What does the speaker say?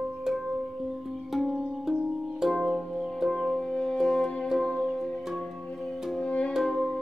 (no speech)